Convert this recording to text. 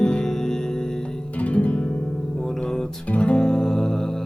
Unutma.